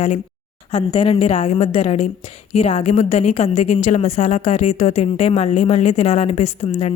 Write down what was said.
అంతేనండి, రాగి ముద్ద రెడీ. ఈ రాగి ముద్దని కందిగింజల మసాలా కర్రీతో తింటే మళ్ళీ మళ్ళీ తినాలనిపిస్తుందండి.